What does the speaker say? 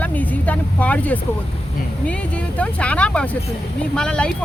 మీ జీవితాన్ని పాడు చేసుకోవద్దు. మీ జీవితం చాలా భవిష్యత్తు ఉంది, మీకు మళ్ళీ లైఫ్.